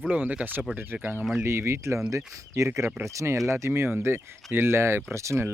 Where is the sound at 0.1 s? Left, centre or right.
Right.